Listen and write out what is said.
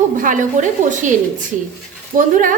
খুব ভালো করে কষিয়ে নিচ্ছি। বন্ধুরা,